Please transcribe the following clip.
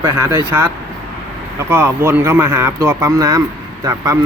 ไปหาไดชาร์จ แล้วก็วนเข้ามาหาตัวปั๊มน้ำจากปั๊ม